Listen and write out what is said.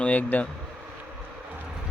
એકદમ.